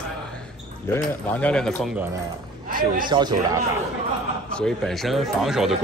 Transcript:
王教练的风格呢是削球打法，所以本身防守的。